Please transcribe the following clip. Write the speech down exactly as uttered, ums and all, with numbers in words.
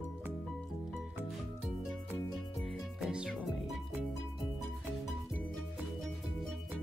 Best room है ये।